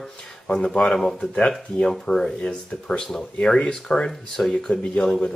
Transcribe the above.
On the bottom of the deck, the Emperor is the personal Aries card, so you could be dealing with